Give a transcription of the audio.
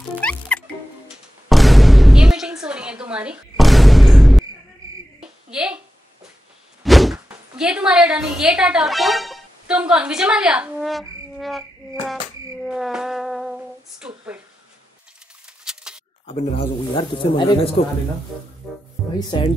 ये मीटिंग्स हो रही है तुम्हारी? ये तुम्हारे अडानी, ये टाटा, और तुम कौन? विजय माल्या? स्टूपिड। अब नाराज हो गई यार, तुझसे मनाना इसको। भाई सैंड।